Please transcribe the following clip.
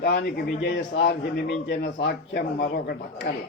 దానికి విజయసారథిని మించిన సాక్ష్యం మరొకటక్కర్ల.